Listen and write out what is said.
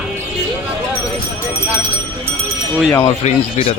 ওই আমার ফ্রেঞ্চ দুইটা।